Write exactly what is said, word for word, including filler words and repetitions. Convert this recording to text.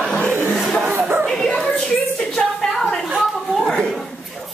If you ever choose to jump out and hop aboard.